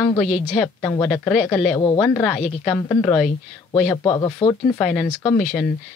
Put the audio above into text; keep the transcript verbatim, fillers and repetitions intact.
Ko ye jhep tang wada krek ka le wa wan ra ye ki kam penroi wai hapo ka fourteen Finance Commission.